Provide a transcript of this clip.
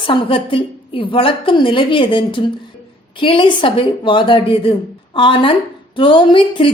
சமூகத்தில் இவ்வழக்கம் நிலவியதென்றும் கீழை சபை வாதாடியது. ஆனால் ரோமை.